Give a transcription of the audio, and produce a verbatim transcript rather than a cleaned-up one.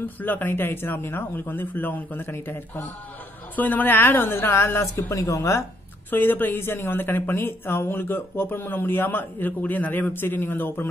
ஃபுல்லாக கனெக்ட் ஆயிடுச்சுன்னா அப்படின்னா உங்களுக்கு வந்து ஃபுல்லாக உங்களுக்கு வந்து கனெக்ட் ஆயிருக்கும். ஸோ இந்த மாதிரி ஆட் வந்துச்சுன்னா ஆட்லாம் ஸ்கிப் பண்ணிக்கோங்க. ஸோ இதை அப்புறம் ஈஸியாக நீங்கள் வந்து கனெக்ட் பண்ணி உங்களுக்கு ஓப்பன் பண்ண முடியாமல் இருக்கக்கூடிய நிறைய வெப்சைட்டை நீங்கள் வந்து ஓப்பன்.